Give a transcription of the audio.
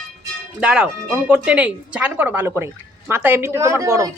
দাঁড়াও, ওরকম করতে নেই, ঝাড় করো ভালো করে, মাথা এমনিতে তোমার গরম।